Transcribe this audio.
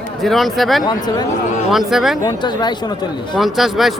017 17 17 50 22 39। 50 22।